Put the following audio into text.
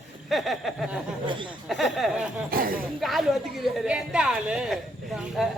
உங்க ஆள் வந்துக்கிறாரு. எந்த ஆளு?